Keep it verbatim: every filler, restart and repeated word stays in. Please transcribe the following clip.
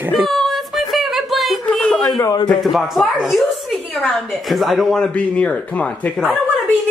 No, that's my favorite blankie. I know, I know. Take the box off. Why are you sneaking around it? Because I don't want to be near it. Come on, take it off. I don't want to be